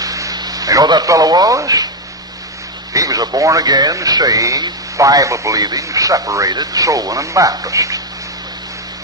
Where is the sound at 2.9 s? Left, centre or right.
Right.